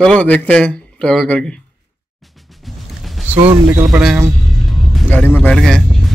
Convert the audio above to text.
चलो देखते हैं ट्रैवल करके। सो निकल पड़े हम, गाड़ी में बैठ गए हैं।